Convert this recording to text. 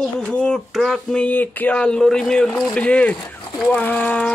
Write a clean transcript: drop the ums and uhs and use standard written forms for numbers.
ओहो, ट्रक में ये क्या लॉरी में लोड है, वाह।